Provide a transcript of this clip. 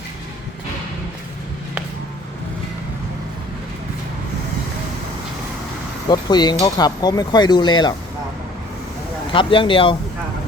รถผู้หญิงเขาขับเขาไม่ค่อยดูแลหรอก ขับอย่างเดียว ครับ